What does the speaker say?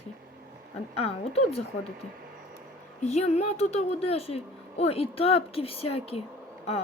А, отут заходити. Єма тут одежі. О, і тапки всякі. А,